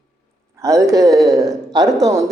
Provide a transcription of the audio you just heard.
அதுக்கு அர்த்தம் வந்து.